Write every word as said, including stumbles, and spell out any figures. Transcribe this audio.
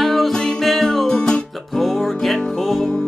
Lousy mill. The poor get poor.